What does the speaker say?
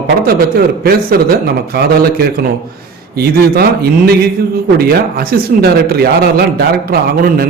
படத்தை பற்றி அவர் பேசுறத நம்ம காதால கேட்கணும். இதுதான் இன்னைக்கு இருக்கக்கூடிய அசிஸ்டன்ட் டைரக்டர் யாரெல்லாம் டைரக்டர் ஆகணும்னு.